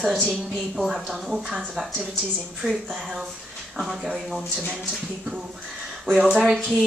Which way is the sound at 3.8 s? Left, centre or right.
Centre.